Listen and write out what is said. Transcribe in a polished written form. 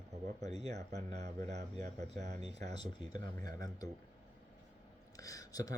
bhavapariyāpannā averā abyāpajjhā anīghā sukhī attānaṃ pariharantu. Sabbe